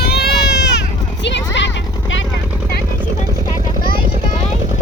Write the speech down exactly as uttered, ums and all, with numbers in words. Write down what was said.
Shivansh, Tata Tata Tata. Shivansh, Tata, bye.